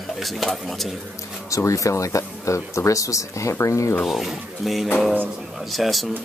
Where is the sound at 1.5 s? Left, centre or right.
Left.